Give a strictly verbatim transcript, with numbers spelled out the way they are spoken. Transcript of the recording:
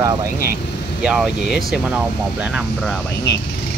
R bảy ngàn, giò dĩa Shimano một không năm R bảy ngàn.